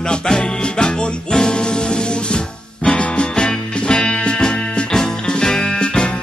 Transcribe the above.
Päivä on uus.